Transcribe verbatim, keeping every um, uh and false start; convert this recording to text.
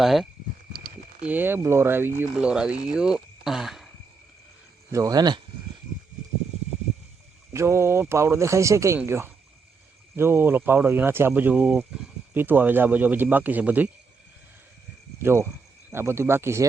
હે એ બ્લોર આવી ગયું, બ્લોર આવી ગયું. જો હે ને, જો પાવડો દેખાય છે, કઈ ગયો? જો ઓલો પાવડો એનાથી આ બાજુ પીતું આવે છે, આ બાજુ પછી બાકી છે બધું. જો આ બધું બાકી છે.